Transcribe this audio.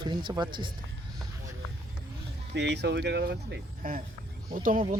ফিলিংসটা পাচ্ছিস তো? তুই এই সৌভিকের কথা বলছিলি? হ্যাঁ, ও তো আমার বন্ধু।